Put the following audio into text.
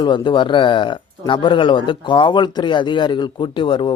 வந்து வர்ற நபர்களை வந்து காவல்துறை அதிகாரிகள் கூட்டி வருவ.